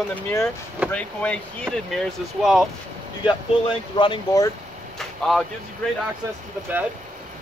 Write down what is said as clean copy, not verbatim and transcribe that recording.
On the mirror, breakaway heated mirrors as well. You get full length running board. Gives you great access to the bed.